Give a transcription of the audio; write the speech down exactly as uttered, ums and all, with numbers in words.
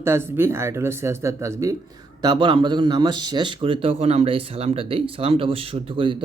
তাসবিহ, আর এটা হলো সেজদার তাসবিহ। তারপর আমরা যখন নামাজ শেষ করি তখন আমরা এই সালামটা দিই। সালামটা অবশ্যই শুদ্ধ করে দিতে।